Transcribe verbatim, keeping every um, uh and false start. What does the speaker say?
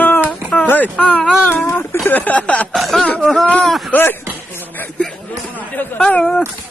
Hey. Hey.